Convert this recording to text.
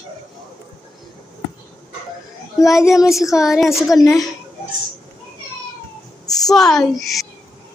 Guys हमें सिखा रहे हैं ऐसे करना है। 5।